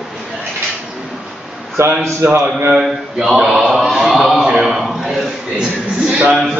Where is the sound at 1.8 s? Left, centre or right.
Right.